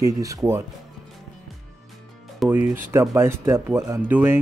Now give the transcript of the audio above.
kg squat. Show you step by step what I'm doing.